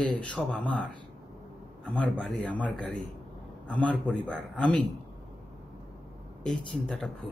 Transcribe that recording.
সব আমার, আমার বাড়ি, আমার গাড়ি, আমার পরিবার, আমি, এই চিন্তাটা ভুল।